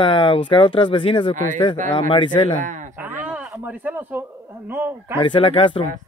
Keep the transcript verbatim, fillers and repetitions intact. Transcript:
A buscar a otras vecinas con usted, a Marisela. Ah, a Marisela, so, no, Castro. Marisela Castro.